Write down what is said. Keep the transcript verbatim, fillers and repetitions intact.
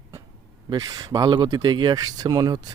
বেশ ভালো গতিতে এগিয়ে আসছে মনে হচ্ছে।